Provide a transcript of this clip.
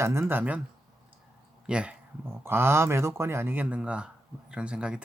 않는다면 예, 뭐 과매도권이 아니겠는가 이런 생각이.